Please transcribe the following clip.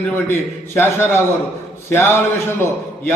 శేషారావు గారు సేవల విషయంలో.